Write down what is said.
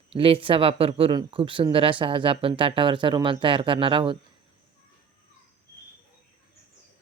लेसचा वापर करून खूप सुंदर असा आज आपण ताटावरचा रुमाल तयार करणार आहोत.